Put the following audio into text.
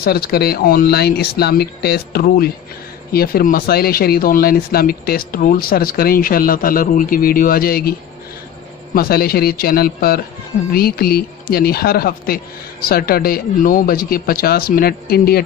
Search करें online Islamic test rule या फिर मसाइल शरीयत online Islamic test rule search करें, इंशाअल्लाह ताला रूल की वीडियो आ जाएगी। मसाइल शरीयत चैनल पर वीकली यानी हर हफ्ते सैटरडे 9:50 इंडिया।